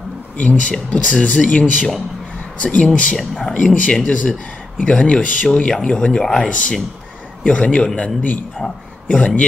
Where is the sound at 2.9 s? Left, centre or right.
Left.